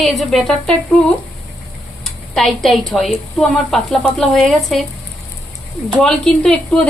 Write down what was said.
এই যে ব্যাটারটা একটু টাইট টাইট হয়, একটু আমার পাতলা পাতলা হয়ে গেছে, জল কিন্তু একটুও।